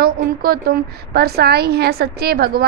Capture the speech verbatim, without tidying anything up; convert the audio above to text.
उनको तुम परसाई हैं सच्चे भगवान।